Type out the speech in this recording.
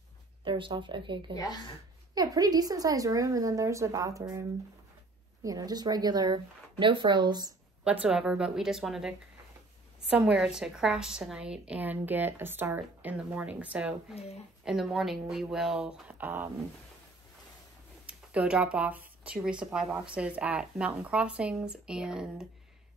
They're soft. Okay, good. Yeah. Yeah, pretty decent sized room. And then there's the bathroom. You know, just regular, no frills whatsoever. But we just wanted to somewhere to crash tonight and get a start in the morning. So in the morning we will go drop off two resupply boxes at Mountain Crossings and